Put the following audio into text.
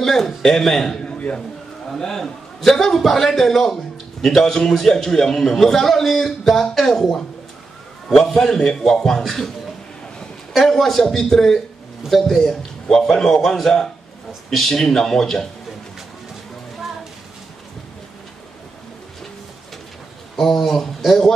Amen. Amen. Je vais vous parler d'un homme. Nitawazungumzia juu ya mume mmoja. Nous allons lire dans 1 Roi. Wafalme wa Kwanza. 1 Roi chapitre 21. Wafalme wa Kwanza 21. Oh, 1 Roi.